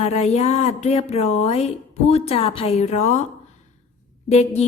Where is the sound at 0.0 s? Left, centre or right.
Left.